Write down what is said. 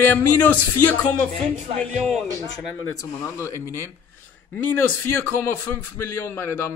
Minus 4,5 Millionen. Schreiben wir nicht zueinander, Eminem. Minus 4,5 Millionen, meine Damen.